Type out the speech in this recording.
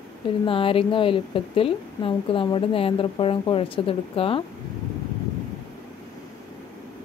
ഒരു നാരങ്ങ വലിപ്പത്തിൽ നമുക്ക് നമ്മുടെ നേന്ത്രപ്പഴം കുഴച്ചതെടുക്കാം.